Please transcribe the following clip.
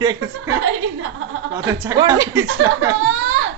রথের চাকা।